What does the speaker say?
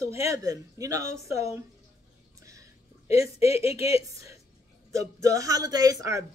To heaven, you know. So it gets the holidays are